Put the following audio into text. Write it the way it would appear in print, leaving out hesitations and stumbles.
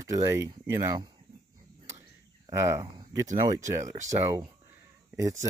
After they, you know, get to know each other. So it's